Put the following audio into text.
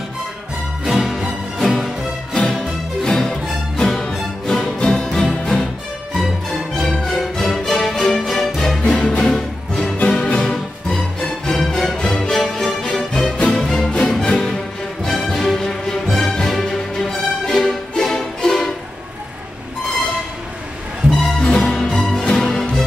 (no speech)